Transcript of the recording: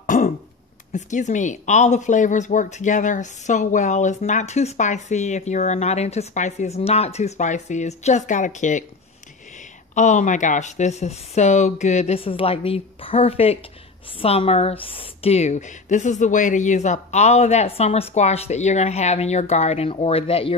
Excuse me, all the flavors work together so well. It's not too spicy. If you're not into spicy, it's not too spicy. It's just got a kick. Oh my gosh, this is so good. This is like the perfect summer stew. This is the way to use up all of that summer squash that you're going to have in your garden or that you're